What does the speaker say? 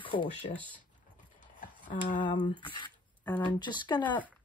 Cautious. And I'm just gonna